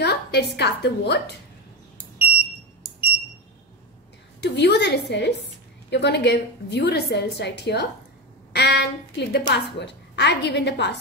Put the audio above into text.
Here, let's cast the vote. To view the results, you're going to give view results right here and click the password. I've given the password.